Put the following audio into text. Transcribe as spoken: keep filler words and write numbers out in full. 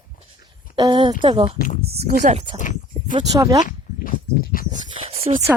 E, tego, z Zgorzelca. Wrocławia. Z Wrocławia.